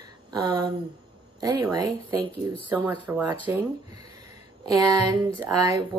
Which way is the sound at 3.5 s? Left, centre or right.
Centre.